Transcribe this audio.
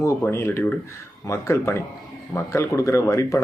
பணி இல்லாட்டி ஒரு மக்கள் பணி. மக்கள் கொடுக்குற வரி பணம்.